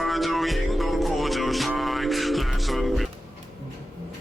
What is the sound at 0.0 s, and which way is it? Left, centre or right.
Music, centre.